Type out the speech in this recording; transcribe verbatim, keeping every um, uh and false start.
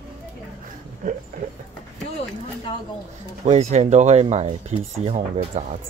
悠悠以后应该会跟我们说。我以前都会买 P C Home 的杂志。